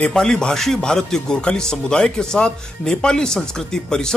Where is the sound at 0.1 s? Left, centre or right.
Centre.